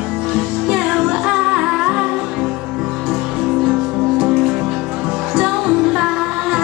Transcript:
Yeah, well, I don't buy.